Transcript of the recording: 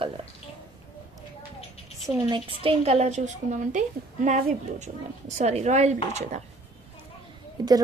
Colour. So next ఏం colour చూసుకుందామంటే navy blue చూద్దాం, sorry, royal blue చూద్దాం. ఇది.